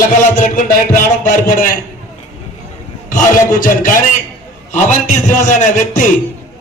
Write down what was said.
కళ్ళ పెట్టుకుని డైరెక్ట్ రావడం, పారిపోవడమే, కారులో కూర్చొని. కానీ అవంతి శ్రీనివాస్ అనే వ్యక్తి